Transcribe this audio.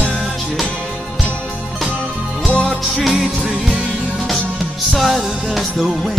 What she dreams, silent as the wind.